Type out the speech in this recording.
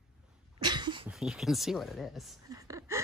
You can see what it is.